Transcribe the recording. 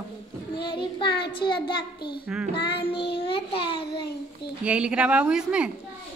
मेरी पांच बतख थी, पानी में तैर रही थी। यही लिख रहा बाबू इसमें।